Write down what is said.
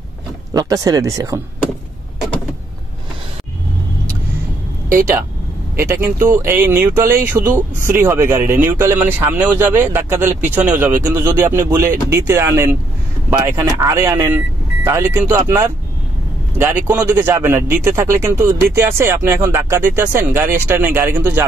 লকটা ছেড়ে দিছি। এখন এটা কিন্তু এই নিউট্রালেই শুধু ফ্রি হবে গাড়িটা। নিউট্রালে মানে সামনেও যাবে, ধাক্কা দিলে পিছনেও যাবে। কিন্তু যদি আপনি বলে ডিতে আনেন বা এখানে আরে আনেন, তাহলে কিন্তু আপনার গাড়ি কোনো দিকে যাবে না। ডিতে থাকলে কিন্তু ডিতে আছে, আপনি এখন ধাক্কা দিতে আছেন, গাড়ি স্টার্ট নেই, গাড়ি কিন্তু যাবে।